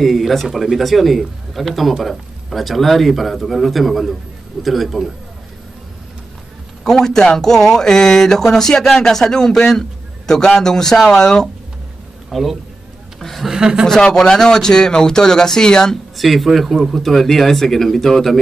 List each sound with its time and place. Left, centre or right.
0.0 s a man's voice: centre
6.8 s speech: centre
12.3 s speech: centre
13.2 s a sound: centre
13.5 s speech: centre
13.8 s speech: centre
16.2 s a man's voice: centre